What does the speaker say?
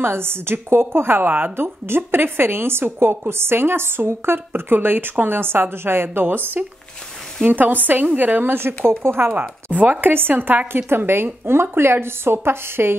De coco ralado, de preferência o coco sem açúcar, porque o leite condensado já é doce. Então, 100 gramas de coco ralado. Vou acrescentar aqui também uma colher de sopa cheia.